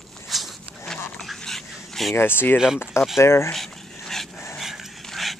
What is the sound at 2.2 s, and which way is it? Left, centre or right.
Speech, left.